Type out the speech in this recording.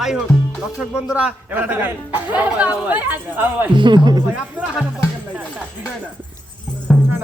যাই হোক দর্শক বন্ধুরা, এবার একটা গান। ভাই, আপনারা হাসার দরকার নাই ভাই, বিষয় না।